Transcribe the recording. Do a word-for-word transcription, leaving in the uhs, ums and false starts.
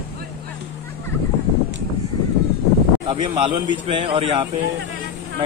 अभी हम मालवन बीच पे हैं और यहाँ पे।